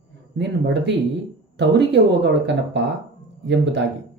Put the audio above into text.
ನಿನ್ನ ಮಡದಿ ತವರಿಗೆ ಹೋಗವಳು ಕಣಪ್ಪ ಎಂಬುದಾಗಿ.